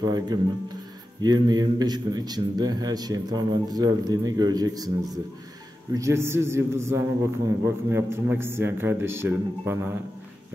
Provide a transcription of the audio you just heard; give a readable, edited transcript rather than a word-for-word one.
Gömün. 20-25 gün içinde her şeyin tamamen düzeldiğini göreceksinizdir. Ücretsiz yıldızname bakımı yaptırmak isteyen kardeşlerim bana